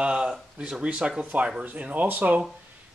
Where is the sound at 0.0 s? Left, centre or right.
Right.